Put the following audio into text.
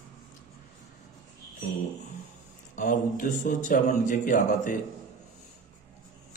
তো আমার উদ্দেশ্য হচ্ছে আমার নিজেকে আঁকাতে।